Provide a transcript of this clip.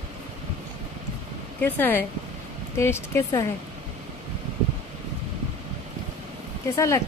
कैसा है टेस्ट, कैसा है, कैसा लगता?